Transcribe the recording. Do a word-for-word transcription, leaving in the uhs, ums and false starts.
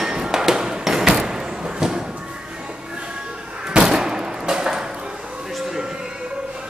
Três, três.